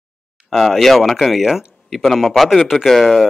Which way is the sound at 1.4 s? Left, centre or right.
Centre.